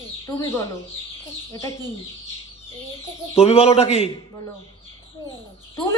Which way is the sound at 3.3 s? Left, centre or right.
Centre.